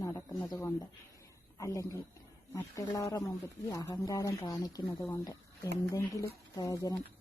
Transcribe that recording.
നടക്കുന്നത് കൊണ്ട് അല്ലെങ്കിൽ മറ്റുള്ളവരുടെ മുമ്പിൽ ഈ അഹങ്കാരം കാണിക്കുന്നത് കൊണ്ട് എന്തെങ്കിലും പ്രയോജനം?